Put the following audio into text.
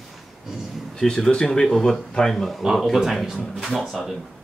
She's losing weight over time. Over time, it's not sudden.